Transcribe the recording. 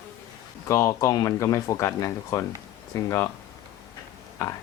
ก็กล้องมันก็ไม่โฟกัสนะทุกคน ซึ่งก็